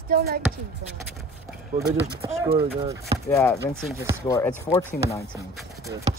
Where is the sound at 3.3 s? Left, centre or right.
Centre.